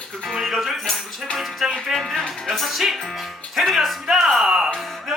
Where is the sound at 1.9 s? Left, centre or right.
Centre.